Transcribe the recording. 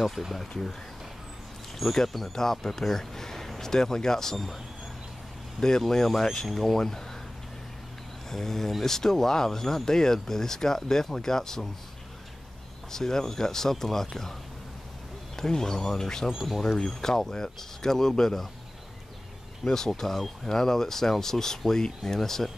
Healthy back here. Look up in the top up there. It's definitely got some dead limb action going. And it's still alive. It's not dead, but it's definitely got some. See, that one's got something like a tumor on or something, whatever you would call that. It's got a little bit of mistletoe, and I know that sounds so sweet and innocent.